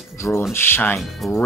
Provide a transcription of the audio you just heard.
Drone shine.